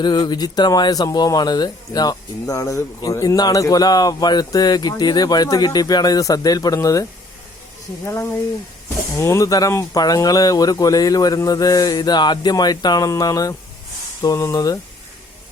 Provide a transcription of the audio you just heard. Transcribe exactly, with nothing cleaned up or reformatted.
ഒരു വിചിത്രമായ സംഭവമാണിത്. ഇതാ- ഇന്നാണിത്. ഇന്നാണ് കൊല പഴുത്ത് കിട്ടിയത്. പഴുത്ത് കിട്ടിയപ്പോഴാണ് ഇത് ശ്രദ്ധയിൽപ്പെടുന്നത്. മൂന്ന് തരം പഴങ്ങള് ഒരു കൊലയിൽ വരുന്നത് ഇത് ആദ്യമായിട്ടാണെന്നാണ് തോന്നുന്നത്.